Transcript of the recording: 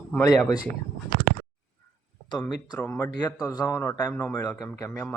મળ્યા પછી. તો મિત્રો, મઢીએ તો જવાનો ટાઈમ ન મળ્યો, કેમ કે મહેમાન.